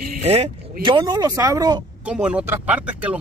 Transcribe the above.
Yo no los abro como en otras partes que los